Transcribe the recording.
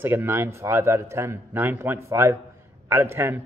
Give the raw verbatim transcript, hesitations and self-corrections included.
It's like a nine point five out of ten. nine point five out of ten.